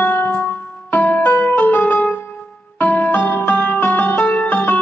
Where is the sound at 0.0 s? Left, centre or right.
Left.